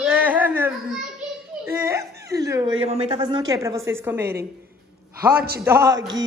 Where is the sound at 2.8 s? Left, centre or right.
Right.